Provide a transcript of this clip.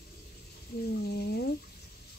Ні.